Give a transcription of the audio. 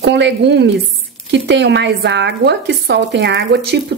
Com legumes que tenham mais água, que soltem água, tipo